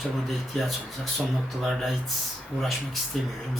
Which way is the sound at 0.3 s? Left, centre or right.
Centre.